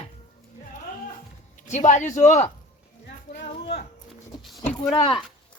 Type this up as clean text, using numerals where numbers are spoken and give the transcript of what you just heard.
ચી બાજુ છો? ચી કોરા?